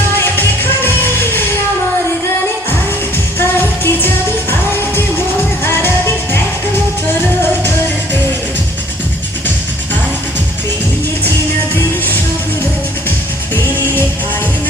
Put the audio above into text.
আয় এখানে আমার গানে আয়, আয় কে যাবি, আয় কে মন হারাবি এক মুঠো রোদ ধরতে। আয় পেরিয়ে চেনা দৃশ্যগুলো পেরিয়ে আয়।